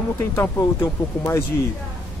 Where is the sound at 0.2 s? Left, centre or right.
Left.